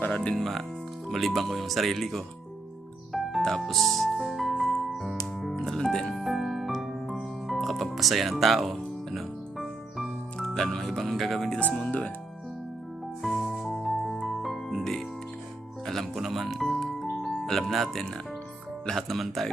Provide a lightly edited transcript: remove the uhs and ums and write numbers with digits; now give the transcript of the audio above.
Para din malibang ko yung sarili ko. Tapos, ano lang din, makapagpasaya ng tao, ano. Wala namang ibang gagawin dito sa mundo eh. Hindi, alam ko naman, alam natin na lahat naman tayo.